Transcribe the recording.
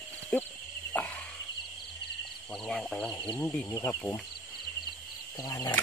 อึ๊บ วางย่างไปวางเห็นดินอยู่ครับผม แต่ว่าน้ำ